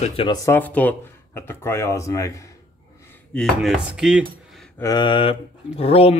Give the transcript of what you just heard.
A szaftot, hát a kaja az meg így néz ki. Rom.